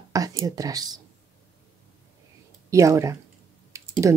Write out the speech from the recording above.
Hacia atrás. Y ahora, donde